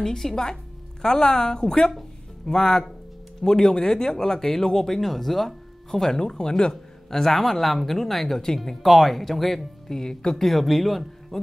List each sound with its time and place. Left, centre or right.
0.0 s speech: centre
1.0 s a woman's voice: left
1.7 s a woman's voice: centre
6.1 s a woman's voice: left; by 9.7 s centre
9.8 s a woman's voice: centre
10.3 s speech: centre